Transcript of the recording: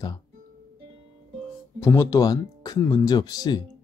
부모 또한 큰 문제 없이.